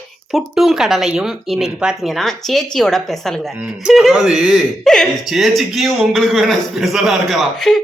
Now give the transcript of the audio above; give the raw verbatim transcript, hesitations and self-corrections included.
புட்டும் கடலையும் இன்னைக்கு பாத்தீங்கன்னா சேச்சியோட பெசலுங்க. ம். அதாவது இது சேச்சிக்கும் உங்களுக்கு வேணா ஸ்பெஷலா இருக்கலாம்.